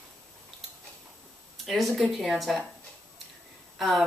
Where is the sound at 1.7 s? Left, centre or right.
Centre.